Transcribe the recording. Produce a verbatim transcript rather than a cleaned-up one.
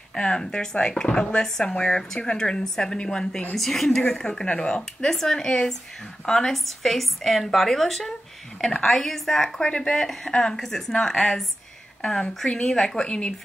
Um, there's like a list somewhere of two hundred seventy-one things you can do with coconut oil. This one is Honest Face and Body Lotion, and I use that quite a bit because um, it's not as um, creamy like what you need.